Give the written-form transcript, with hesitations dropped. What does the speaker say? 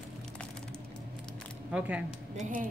Okay. The